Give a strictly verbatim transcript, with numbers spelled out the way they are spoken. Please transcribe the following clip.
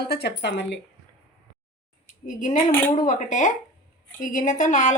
చెప్తా మళ్ళీ. ఈ గిన్నెలు మూడు ఒకటే. ఈ గిన్నెతో నాలుగు.